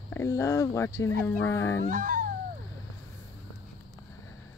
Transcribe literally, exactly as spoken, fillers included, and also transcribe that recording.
I love watching him run.